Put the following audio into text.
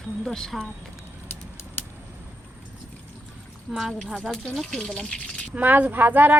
সুন্দর স্বাদ। মাছ ভাজার জন্য তেল দিলাম। মাছ ভাজার।